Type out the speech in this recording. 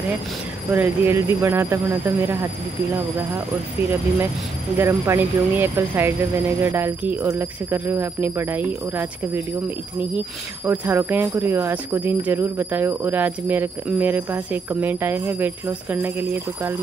है। और हल्दी हल्दी बनाता बनाता मेरा हाथ भी पीला हो गया। और फिर अभी मैं गर्म पानी पीऊँगी Apple cider vinegar डाल की। और लक्ष्य कर रहे हो अपनी पढ़ाई। और आज का वीडियो में इतनी ही। और थारो कयां को रह्यो आज को दिन जरूर बतायो। और आज मेरे पास एक कमेंट आया है वेट लॉस करने के लिए, तो कल।